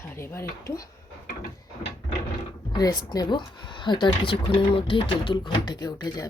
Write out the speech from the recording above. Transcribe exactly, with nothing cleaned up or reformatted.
আর এবার একটু রেস্ট নেব, হয়তো আর কিছুক্ষণের মধ্যেই তুলতুল ঘুম থেকে উঠে যাবে।